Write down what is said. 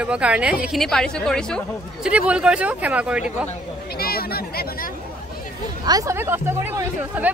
কাৰণে যিখিনি পাৰিছো কৰিছো, যদি ভুল কৰিছো ক্ষমা কৰি দিব। আৰু চবে কষ্ট কৰি কৰিছো, চবে।